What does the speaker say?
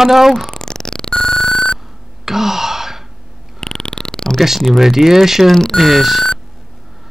God. I'm guessing your radiation is...